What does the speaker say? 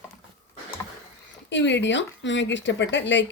ഈ വീഡിയോ നിങ്ങൾക്ക് ഇഷ്ടപ്പെട്ട ലൈക്ക്.